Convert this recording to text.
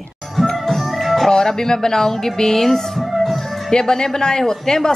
और अभी मैं बनाऊंगी बीन्स, ये बने बनाए होते हैं बस।